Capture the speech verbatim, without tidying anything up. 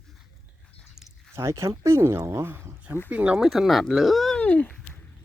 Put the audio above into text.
สายแคมปิ้งเหรอ แคมปิ้งเราไม่ถนัดเลย